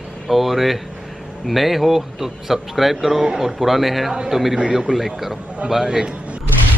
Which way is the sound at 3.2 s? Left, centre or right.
Centre.